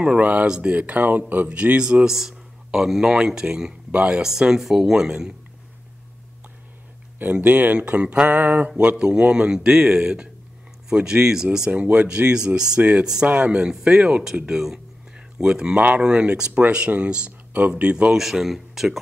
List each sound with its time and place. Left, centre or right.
0.0 s speech: right
4.2 s speech: centre
7.4 s speech: right
18.1 s speech: centre